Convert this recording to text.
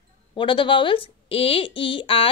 What are the vowels? A, E, I,